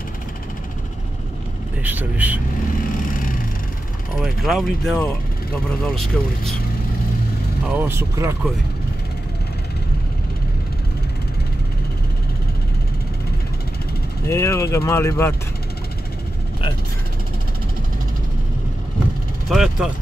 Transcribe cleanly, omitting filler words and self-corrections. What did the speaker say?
Ništa više. Ovo je glavni deo Dobrodoljske ulice. A ovo su krakovi. Evo ga mali Bata. Eto. To je to.